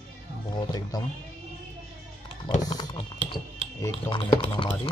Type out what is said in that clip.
बहुत एकदम बस 1-2 मिनट में हमारी।